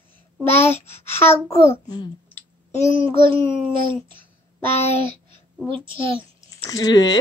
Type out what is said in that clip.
말하고 응. 인구는 말 못해. 그래?